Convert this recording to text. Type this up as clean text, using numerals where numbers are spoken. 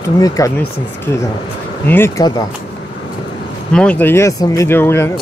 Nikad nisam skidao. Nikada. Možda jesam vidio.